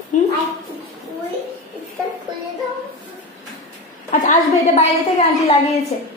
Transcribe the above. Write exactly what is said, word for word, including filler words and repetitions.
হুম? আচ্ছা আসবে, এটা বাইরে থেকে আন্টি লাগিয়েছে।